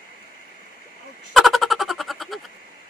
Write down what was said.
Ouch!